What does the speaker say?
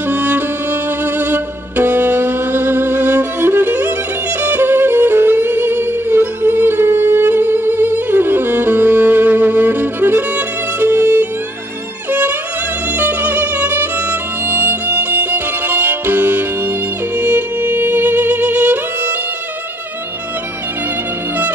(no speech)